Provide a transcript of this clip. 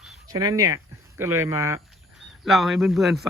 ฉะนั้นเนี่ยก็เลยมา เล่าให้เพื่อนๆฟัง